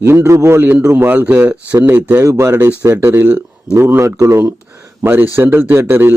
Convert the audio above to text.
இன்று போல் என்றும் வாழ்க சென்னை தேவி பாரடைஸ் தியேட்டரில் 100 நாட்களும், மதுரை சென்ட்ரல் தியேட்டரில்.